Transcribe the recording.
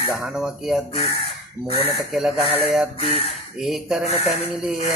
ගහනවා කියද්දි, මූණට කෙල ගහලා යද්දි, ඒ කරන පැමිණිලි ඒ.